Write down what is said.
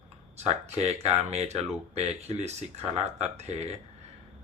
Sagge kāme ca rūpe girisikharataṭe